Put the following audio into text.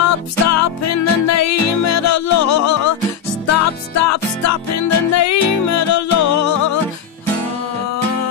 Stop in the name of the Lord. Stop, stop, stop in the name of the Lord.